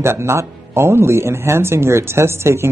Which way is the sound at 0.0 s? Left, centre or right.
Right.